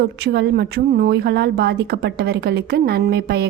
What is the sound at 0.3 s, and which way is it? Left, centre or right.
A woman's voice, right.